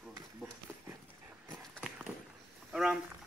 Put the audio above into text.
Around.